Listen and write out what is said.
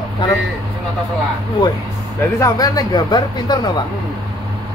Kalau sing noto selah. Wes, jadi sampean nek gambar pinter no, Pak?